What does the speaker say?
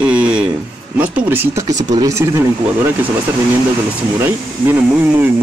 más pobrecita que se podría decir de la incubadora, que se va a estar viniendo de los Samurai. Viene muy muy